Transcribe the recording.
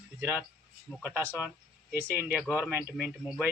Gujarat, Katasan, AC India Government Mint, Mumbai.